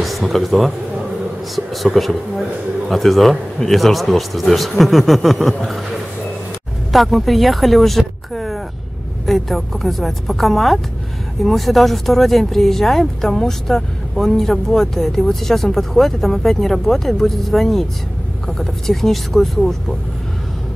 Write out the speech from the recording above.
Ну как, сдала? Сколько ошибок? А ты сдала? Я тоже сказал, что ты сдаешь. Так, мы приехали уже к, это, как называется, Пакомат. И мы сюда уже второй день приезжаем, потому что он не работает. И вот сейчас он подходит, и там опять не работает, будет звонить, как это, в техническую службу.